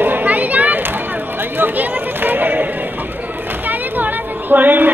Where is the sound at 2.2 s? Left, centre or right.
Right.